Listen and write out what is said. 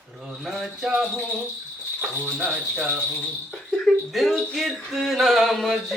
रोना चाहूं, होना चाहूं, दिल कितना।